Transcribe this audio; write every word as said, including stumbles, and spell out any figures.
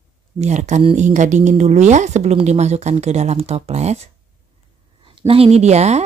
Biarkan hingga dingin dulu ya sebelum dimasukkan ke dalam toples. Nah, ini dia.